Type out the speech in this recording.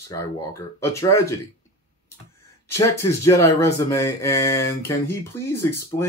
Skywalker a tragedy? Checked his Jedi resume, and can he please explain